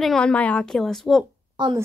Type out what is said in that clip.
On my Oculus. Well, on the